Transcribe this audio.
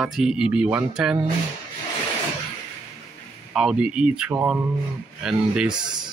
EB110, Audi e-tron, and this